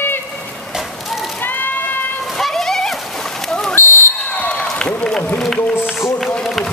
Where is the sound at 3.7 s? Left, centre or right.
Left.